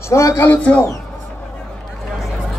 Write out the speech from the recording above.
Շնորհակալություն։